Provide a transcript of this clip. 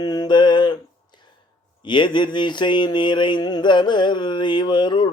எதிர்திசை நிறைந்தனர் இவருடன்.